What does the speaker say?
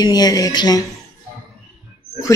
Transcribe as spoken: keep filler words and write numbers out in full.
ये देख लें।